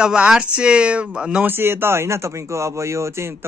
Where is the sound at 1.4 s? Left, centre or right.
Right.